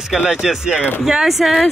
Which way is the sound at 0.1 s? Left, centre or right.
Centre.